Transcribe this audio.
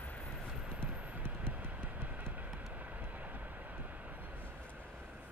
(no speech)